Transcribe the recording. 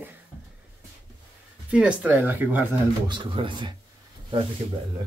Finestrella che guarda nel bosco, guardate, guardate che bello.